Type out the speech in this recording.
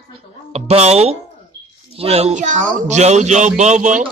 Bo. Jojo. Jojo Bobo.